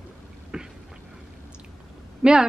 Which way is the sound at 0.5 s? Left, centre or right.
Right.